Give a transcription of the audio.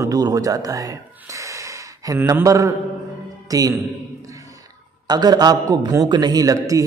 दूर हो जाता है। नंबर 3, अगर आपको भूख नहीं लगती।